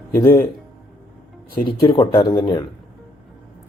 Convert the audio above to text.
ഇത് ശരിക്കൊരു കൊട്ടാരം തന്നെയാണ്.